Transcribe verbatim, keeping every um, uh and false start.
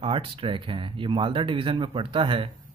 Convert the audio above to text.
Arts track हैं। ये Malda division में पड़ता है।